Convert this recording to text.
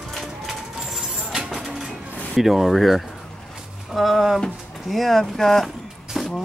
What are you doing over here? Yeah, I've got.